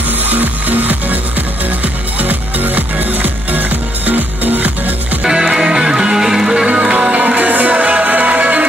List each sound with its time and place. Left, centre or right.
0.3 s music: right
2.1 s music: right
5.5 s music: centre
6.7 s music: right